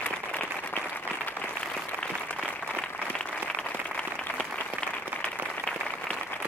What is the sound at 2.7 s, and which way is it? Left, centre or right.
Applause, left.